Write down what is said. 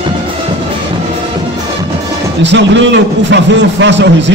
Atenção, Bruno, por favor, faça o registro.